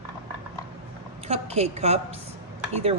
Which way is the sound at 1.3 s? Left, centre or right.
Centre.